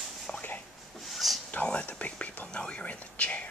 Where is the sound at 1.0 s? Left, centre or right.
Centre.